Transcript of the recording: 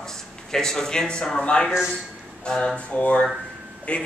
Okay, so again, some reminders for